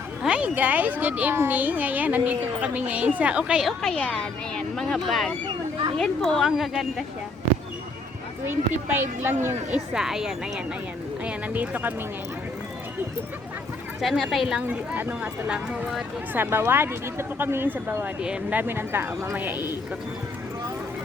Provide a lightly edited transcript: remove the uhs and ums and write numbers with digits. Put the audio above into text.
Hi guys, good evening. Ayan, nandito po kami ngayon sa Okay Okay yan. Ayan, mga bag. Ayan po, ang gaganda siya. 25 lang yung isa. Ayan, ayan, ayan. Ayan, nandito kami ngayon. Saan nga tayo lang, ano nga to lang? Bawadi. Sa Bawadi. Dito po kami ngayon sa Bawadi. Ayan, dami ng tao. Mamaya iikot.